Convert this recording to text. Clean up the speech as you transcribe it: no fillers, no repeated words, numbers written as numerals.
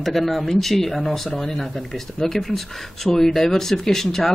అంతకన్నా మించి అనవసరం అని నాకు అనిపిస్తుంది. Okay friends, so ఈ డైవర్సిఫికేషన్ చాలా.